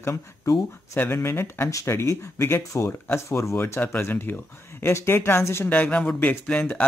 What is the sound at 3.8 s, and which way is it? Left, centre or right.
Speech, left.